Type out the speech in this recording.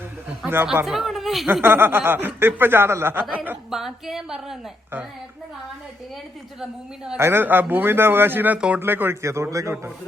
ഞാൻ പറഞ്ഞു, ഇപ്പൊ ചാടല്ല. അതതിന് ബാക്കിയാ ഞാൻ പറഞ്ഞു തന്നെ. ഞാൻ ഏട്ടനെ കാണാൻ തിരിച്ചിട്ടാ ഭൂമിന്റെ അതിനെ ആ ഭൂമിന്റെ അവകാശിനെ തോട്ടിലേക്ക് ഒഴുക്കിയ, തോട്ടിലേക്ക് വിട്ടു.